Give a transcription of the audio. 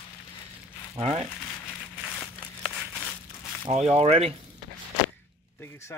All right. All y'all ready? Big exciting.